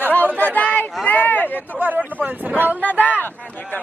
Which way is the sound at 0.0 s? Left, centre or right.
Left.